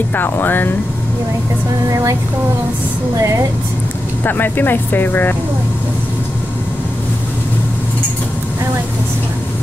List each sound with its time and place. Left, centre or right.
0.1 s speech: left
3.2 s speech: right
4.2 s speech: left